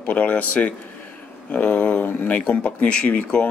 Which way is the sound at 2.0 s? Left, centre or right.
Left.